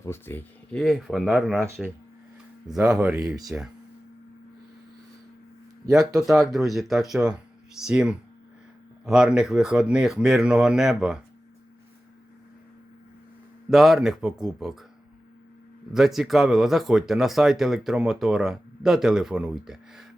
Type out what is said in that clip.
Пустить. І фонар наш загорівся. Як то так, друзі, так що всім гарних виходних, мирного неба. Да гарних покупок. Зацікавило, заходьте на сайт електромотора, да телефонуйте.